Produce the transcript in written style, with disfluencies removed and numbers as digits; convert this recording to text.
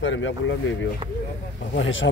Ya bunlar ne yapıyor? Baba hesap.